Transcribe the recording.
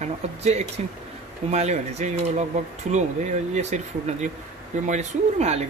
अझै एकछिन उमाल्यो भने चाहिँ यो लगभग ठुलो हुँदै यसरी फुट्न दियो। यो मैले सुरुमा हालेको।